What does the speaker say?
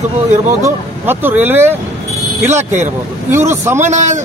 ಇರ್ಬೋದು ಮತ್ತು ರೈಲ್ವೆ ಇಲಾಖೆ ಇರ್ಬೋದು, ಇವರು ಸಮನ.